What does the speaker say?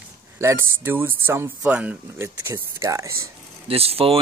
Let's do some fun with kids, guys. This phone.